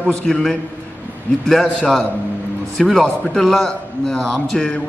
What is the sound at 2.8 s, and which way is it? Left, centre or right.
A man's voice, centre.